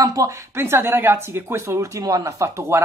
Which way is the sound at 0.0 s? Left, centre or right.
Right.